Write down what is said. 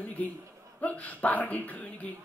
Ne, Spargelkönigin.